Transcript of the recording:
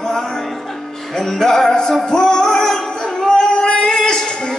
And there's a world and lonely street.